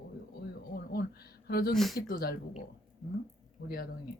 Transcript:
오늘 하루 종일 집도 잘 보고, 응? 우리 아롱이.